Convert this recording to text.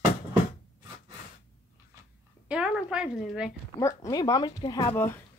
Yeah, I've been playing today. Me and Bobby's gonna have a.